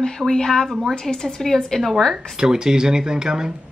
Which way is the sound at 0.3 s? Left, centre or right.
Centre.